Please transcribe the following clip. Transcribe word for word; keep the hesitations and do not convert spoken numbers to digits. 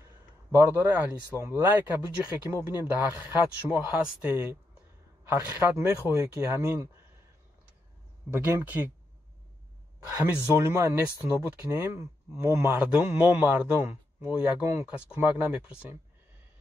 Бародари аҳли ислом, лайка биҷиқе, ки мо бинем, дар ҳақиқат шумо ҳасте, ҳақиқат мехоҳе, ки ҳамин бигем, ки ҳамин золима несту нобуд кунем. Мо мардум, мо мардум, мо ягон кас кӯмак намепурсем.